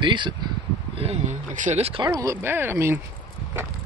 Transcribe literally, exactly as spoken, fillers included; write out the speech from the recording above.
Decent. Yeah, like I said, this car don't look bad. I mean,